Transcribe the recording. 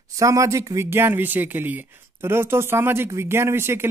सामाजिक विज्ञान विषय के लिए। तो दोस्तों सामाजिक विज्ञान विषय के